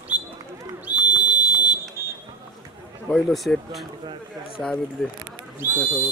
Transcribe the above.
पहिलो सेट साबिरले जित्न सफल।